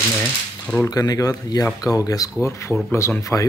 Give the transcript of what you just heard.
Role करने के बाद ये आपका हो गया स्कोर 4 + 1 5।